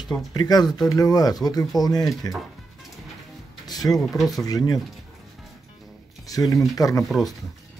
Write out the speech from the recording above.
Что приказы-то для вас, вот и выполняйте. Все, вопросов же нет. Все элементарно просто.